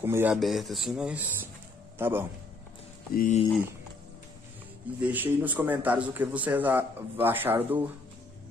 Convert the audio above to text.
Meio aberto assim, mas tá bom. E deixe aí nos comentários o que vocês acharam do.